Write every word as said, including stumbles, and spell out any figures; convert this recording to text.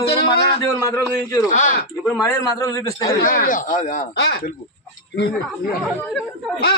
మల్లన్న దేవుని మాత్రం చూపించారు, ఇప్పుడు మడేలు మాత్రం చూపిస్తారు. తెలుపు.